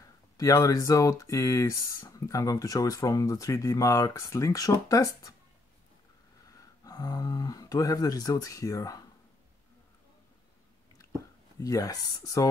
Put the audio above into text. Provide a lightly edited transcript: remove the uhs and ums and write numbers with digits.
The other result is, I'm going to show it from the 3DMark Slingshot test. Do I have the results here? Yes. So